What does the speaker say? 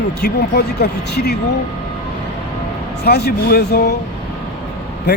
기본 퍼지 값이 7이고 45에서